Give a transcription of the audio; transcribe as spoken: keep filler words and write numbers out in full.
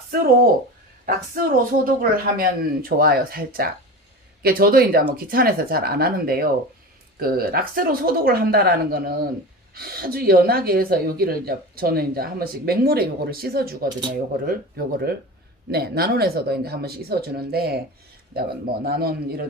락스로 락스로 소독을 하면 좋아요, 살짝. 저도 이제 뭐 귀찮아서 잘 안 하는데요. 그 락스로 소독을 한다라는 거는 아주 연하게 해서 여기를 이제 저는 이제 한 번씩 맹물에 요거를 씻어 주거든요. 요거를 요거를 네, 나논에서도 이제 한 번씩 씻어 주는데, 뭐 나논 이런.